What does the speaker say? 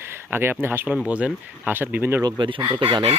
আগে আপনি হাঁস পালন বোঝেন, হাঁসের বিভিন্ন রোগ ব্যাধি সম্পর্কে জানেন।